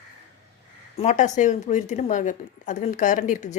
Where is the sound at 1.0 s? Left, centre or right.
Left.